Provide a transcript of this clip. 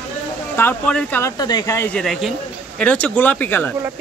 তারপরের কালারটা দেখা, এই যে দেখেন, এটা হচ্ছে গোলাপি কালার।